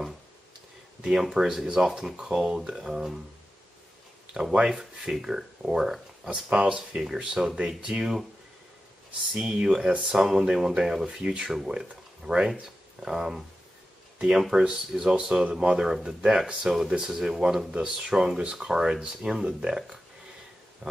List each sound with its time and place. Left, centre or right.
1.1 s speech: centre
4.3 s speech: centre
6.6 s speech: right
7.0 s speech: centre
9.3 s speech: centre
20.8 s speech: centre